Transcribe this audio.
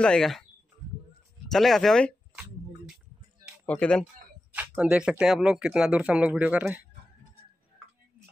जाएगा, चलेगा से भाई। ओके then, देख सकते हैं आप लोग कितना दूर से हम लोग वीडियो कर रहे हैं।